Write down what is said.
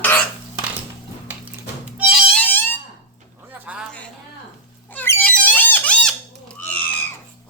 아니야.